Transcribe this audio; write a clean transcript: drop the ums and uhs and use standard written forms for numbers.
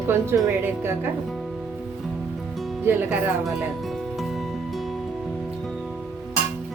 కొంచెం వేడెక్కాక జీలకర్ర ఆవాలు వేద్దాం.